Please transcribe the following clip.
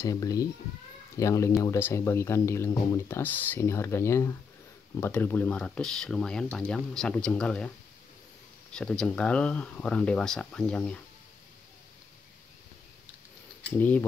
Saya beli, yang linknya udah saya bagikan di link komunitas. Ini harganya 4.500, lumayan panjang, satu jengkal ya, satu jengkal orang dewasa panjangnya. Ini.